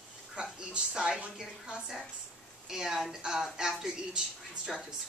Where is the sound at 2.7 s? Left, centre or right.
Centre.